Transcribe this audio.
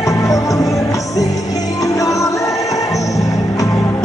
Come here seeking knowledge.